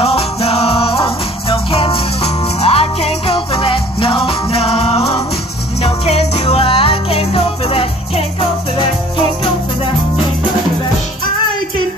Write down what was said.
No, no, no can do. I can't go for that. No, no, no can do. I can't go for that. Can't go for that. Can't go for that. Can't go for that. I can.